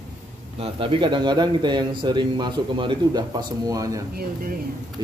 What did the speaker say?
Nah, tapi kadang-kadang kita yang sering masuk kemari itu udah pas semuanya. Iya udah ya.